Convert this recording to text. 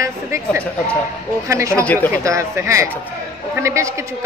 আছে দেখছেন? আচ্ছা, ওখানে সংরক্ষিত আছে। হ্যাঁ, ওখানে বেশ কিছু।